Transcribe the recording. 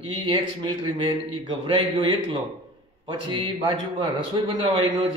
એ x military main એ ગભરાઈ ગયો એટલો, પછી બાજુમાં રસોઈ બનાવવા ન.